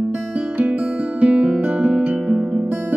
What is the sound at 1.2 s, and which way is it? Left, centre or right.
Music, right.